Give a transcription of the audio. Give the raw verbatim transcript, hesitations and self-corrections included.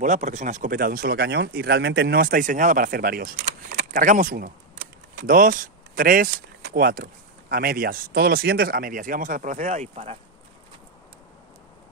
Bola porque es una escopeta de un solo cañón y realmente no está diseñada para hacer varios. Cargamos uno, dos, tres, cuatro. A medias. Todos los siguientes a medias. Y vamos a proceder a disparar.